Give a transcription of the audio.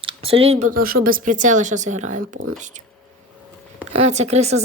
Солюсь, бо то, що без прицела зараз граємо повністю. А, ця криса.